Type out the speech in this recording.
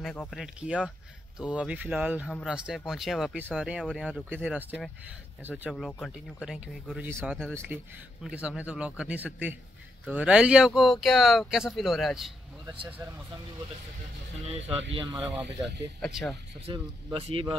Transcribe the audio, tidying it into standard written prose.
ने कोऑपरेट किया। तो अभी फ़िलहाल हम रास्ते में पहुंचे हैं, वापस आ रहे हैं और यहाँ रुके थे रास्ते में। मैं सोचा व्लॉग कंटिन्यू करें क्योंकि गुरुजी साथ हैं तो इसलिए उनके सामने तो व्लॉग कर नहीं सकते। तो राहिल जी, आपको क्या कैसा फील हो रहा है आज? बहुत अच्छा सर, मौसम भी बहुत अच्छा था, मौसम ने भी साथ दिया हमारा वहाँ पे जाके। अच्छा। सबसे बस ये बात।